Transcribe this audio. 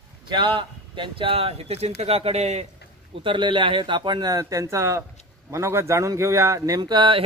ज्या त्यांच्या हितचिंतकाकडे उतरलेले आहेत, आपण त्यांचा मनोगत जाणून घेऊया. नेमकं.